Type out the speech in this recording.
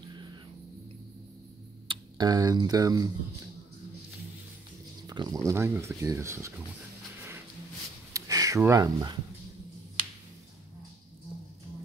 And I've forgotten what the name of the gears is called. SRAM.